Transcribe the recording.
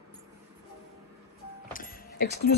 Ексклюзив.